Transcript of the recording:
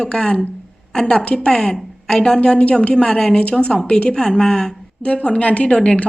ยวกัน อันดับที่ 8 ไอดอลยอดนิยมที่มาแรงในช่วง 2 ปีที่ผ่านมา ด้วยผลงานที่โดดเด่น